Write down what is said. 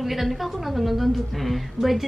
Britannica aku nonton-nonton tuh. Budget.